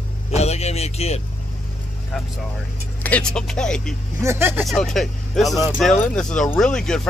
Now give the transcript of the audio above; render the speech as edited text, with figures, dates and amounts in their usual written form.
Yeah, they gave me a kid. I'm sorry. It's okay. It's okay. This is Dylan. This is a really good friend.